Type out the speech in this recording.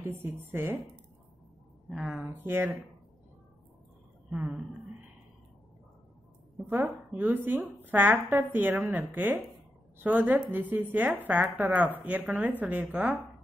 96 here. இப்போ using factor தியரம்னு இருக்கு. So that this is a factor of, ஏற்கனவே சொல்லியிருக்கோம்.